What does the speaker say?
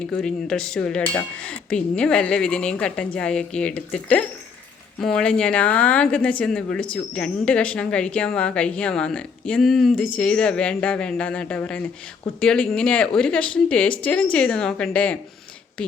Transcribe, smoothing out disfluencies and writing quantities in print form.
എനിക്കൊരു ഇൻട്രസ്റ്റും ഇല്ല കേട്ടോ. പിന്നെ വല്ല വിധിനെയും കട്ടൻ ചായയൊക്കെ എടുത്തിട്ട് മോളെ ഞാൻ ആകുന്ന ചെന്ന് വിളിച്ചു, 2 കഷ്ണം കഴിക്കാൻ വാ കഴിക്കാൻ വാന്ന്. എന്ത് ചെയ്താൽ വേണ്ട വേണ്ട എന്നാട്ടോ പറയുന്നത്. കുട്ടികൾ ഇങ്ങനെ ഒരു കഷ്ണം ടേസ്റ്റേലും ചെയ്ത് നോക്കണ്ടേ.